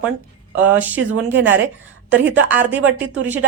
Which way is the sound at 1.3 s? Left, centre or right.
Right.